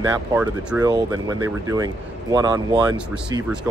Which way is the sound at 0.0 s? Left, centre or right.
Centre.